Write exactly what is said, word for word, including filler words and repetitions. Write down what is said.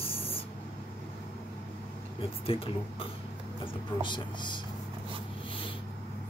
Let's take a look at the process.